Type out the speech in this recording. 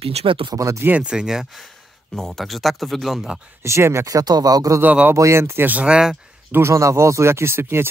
5 metrów, albo nawet więcej, nie? No, także tak to wygląda. Ziemia kwiatowa, ogrodowa, obojętnie, żre, dużo nawozu, jakieś sypniecie.